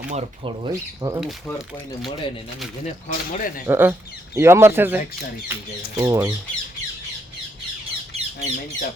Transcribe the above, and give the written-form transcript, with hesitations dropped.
અમર ફળ હોય, એનું ફળ કોઈને મળે ને, એનું જેને ફળ મળે ને એ અમર થઈ જાય. ભાગશાળી થઈ જાય. ઓય. અહીં માનતા.